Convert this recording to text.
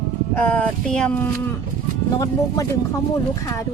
เตรียม โน้ตบุ๊กมาดึงข้อมูลลูกค้า